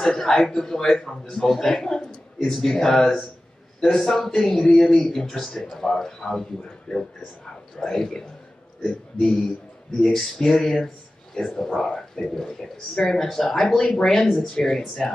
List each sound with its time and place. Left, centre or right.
0.0 s a man's voice: centre